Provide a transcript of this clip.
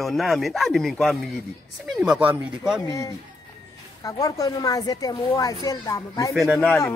On naa min, anndi min ko an mi yiɗi. Si min ma ko an mi yiɗi, ko an mi yiɗi. Ka gorko eno ma je t'aime wo hay felɗaa mo. Mi fenanaali.